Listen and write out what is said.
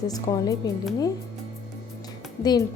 తీసుకోవాలి పిండిని. దీని.